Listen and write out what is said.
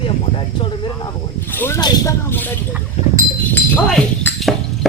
என் மொண்டாட்டி சொல்ற மாதிரி ஞாபகம் வந்து. சொன்னா இதுதான் நான் மொண்டாட்டி. ஓய்.